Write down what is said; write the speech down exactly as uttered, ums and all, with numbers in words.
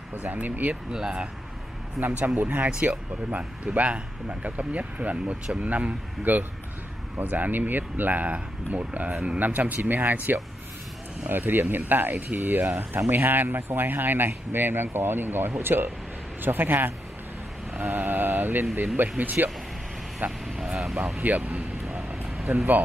Có giá niêm yết là năm trăm bốn mươi hai triệu. Và phiên bản thứ ba, phiên bản cao cấp nhất, phiên bản một chấm năm G có giá niêm yết là một năm trăm chín mươi hai triệu. Ở thời điểm hiện tại thì tháng mười hai năm hai không hai hai này, bên em đang có những gói hỗ trợ cho khách hàng à, lên đến bảy mươi triệu, tặng à, bảo hiểm à, thân vỏ.